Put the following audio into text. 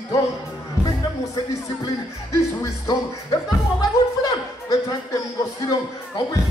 Down. Make them know say discipline is wisdom. If they know what good for them, better them go sit down. 'Cause we